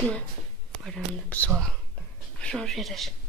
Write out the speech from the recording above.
Não é? Varanda, pessoal. Mas vamos ver as.